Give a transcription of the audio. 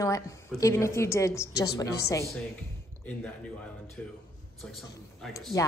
Know what? Even if you did just what you say. Sink in that new island too. It's like something, I guess. Yeah.